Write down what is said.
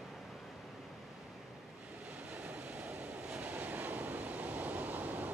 (no speech)